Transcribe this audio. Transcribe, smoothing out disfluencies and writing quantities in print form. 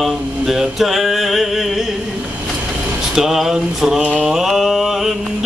Der Tijd staan.